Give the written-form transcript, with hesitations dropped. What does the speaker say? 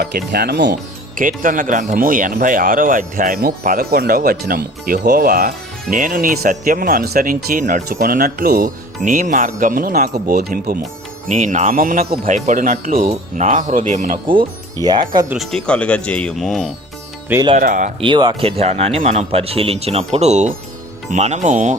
వాక్య ధ్యానము కీర్తనల గ్రంథము 86వ అధ్యాయము 11వ వచనము. యెహోవా, నేను నీ సత్యమును అనుసరించి నడుచుకొనున్నట్లు నీ మార్గమును నాకు బోధింపుము. నీ నామమునకు భయపడునట్లు నా హృదయమునకు ఏకదృష్టి కలుగజేయుము. ప్రియులారా, ఈ వాక్య ధ్యానాన్ని మనం పరిశీలించినప్పుడు మనము